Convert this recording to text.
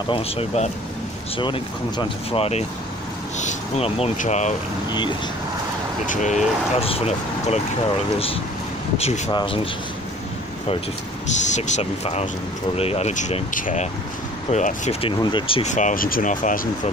Balance so bad. So when it comes round to Friday, I'm gonna munch out and eat. Literally, I just want to volunteer all of this 2,000, probably to 6,000, 7,000 probably. I literally don't care. Probably like 1,500, 2,000, 2,500 for a